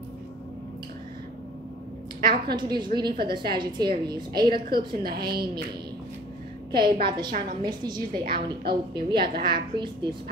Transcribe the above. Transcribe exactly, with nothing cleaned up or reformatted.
I'll come to this reading for the Sagittarius. Eight of Cups and the Hangman. Okay, about the channel messages, they out in the open. We have the High Priestess.